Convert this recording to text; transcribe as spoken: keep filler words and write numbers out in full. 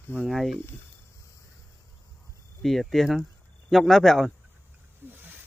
មួយថ្ងៃពីអាទិហ្នឹងញុកនៅប្រាក់អូន។